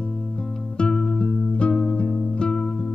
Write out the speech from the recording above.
(no speech)